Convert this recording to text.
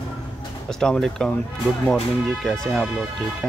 अस्सलाम वालेकुम, good morning जी, कैसे हैं आप लोग? ठीक हैं?